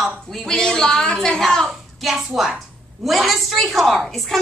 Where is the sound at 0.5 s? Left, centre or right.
Centre.